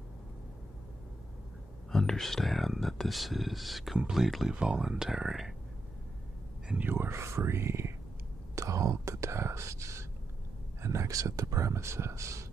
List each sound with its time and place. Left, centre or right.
1.9 s speech: centre
4.5 s speech: centre
6.8 s speech: right
8.5 s speech: right